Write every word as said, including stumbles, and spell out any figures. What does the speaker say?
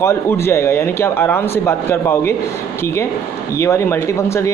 Call उठ जाएगा, यानी कि आप आराम से बात कर पाओगे, ठीक है। ये वाली मल्टी फंक्शन।